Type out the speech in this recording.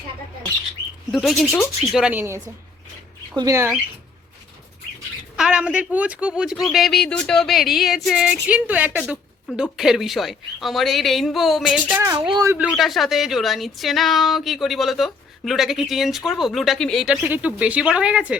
দুটোই কিন্তু জোড়া নিয়ে নিয়েছে, খুলবি না। আর আমাদের পুচকু পুচকু বেবি দুটো বেরিয়েছে, কিন্তু একটা দুঃখের বিষয়, আমার এই রেইনবো মেলটা না ওই ব্লুটার সাথে জোড়া নিচ্ছে না। কি করি বলো তো? ব্লুটাকে কি চেঞ্জ করবো? ব্লুটা কি এইটার থেকে একটু বেশি বড় হয়ে গেছে?